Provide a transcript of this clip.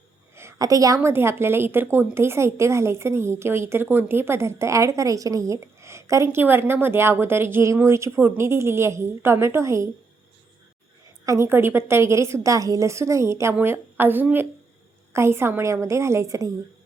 आता यामध्ये आपल्याला इतर कोणतंही साहित्य घालायचं नाही किंवा इतर कोणतेही पदार्थ ॲड करायचे नाही आहेत, कारण की वरणामध्ये अगोदर जिरी मोहरीची फोडणी दिलेली आहे, टोमॅटो आहे आणि कढीपत्ता वगैरे सुद्धा आहे, लसूण आहे, त्यामुळे अजून काही सामान यामध्ये घालायचं नाही.